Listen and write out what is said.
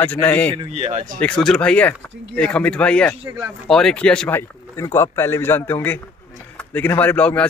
आज नए एक सुजल भाई है, एक अमित भाई है और एक यश भाई। इनको आप पहले भी जानते होंगे, लेकिन हमारे ब्लॉग में आज।